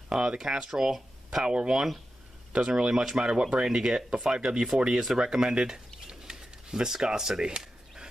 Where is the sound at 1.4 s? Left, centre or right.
Right.